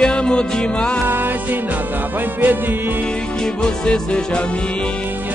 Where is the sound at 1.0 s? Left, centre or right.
Right.